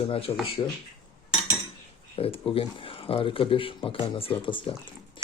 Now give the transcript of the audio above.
Çalışıyor. Evet, bugün harika bir makarna salatası yaptım.